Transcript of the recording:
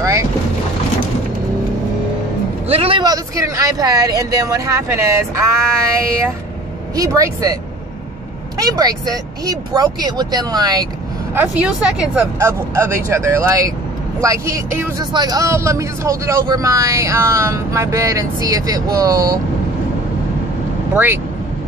Right? Literally bought this kid an iPad, and then what happened is he breaks it. He breaks it. He broke it within like a few seconds of each other. Like he was just like, oh, let me just hold it over my bed and see if it will break.